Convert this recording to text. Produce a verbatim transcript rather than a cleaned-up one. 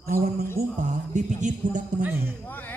Awan menggumpal dipijit pundak temannya.